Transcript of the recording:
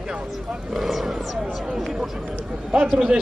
40.